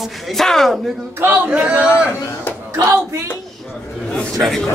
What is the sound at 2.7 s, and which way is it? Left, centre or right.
Speech, right.